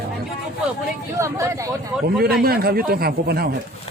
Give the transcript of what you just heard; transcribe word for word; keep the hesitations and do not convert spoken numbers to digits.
ยูทูบเบอร์ผู้ได้ อยู่อำเภอใด ผมอยู่ในเมืองครับอยู่ตรงข้ามกบบ้านเฮาครับ